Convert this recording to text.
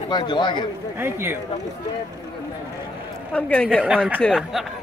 Glad you like it. Thank you. I'm going to get one too.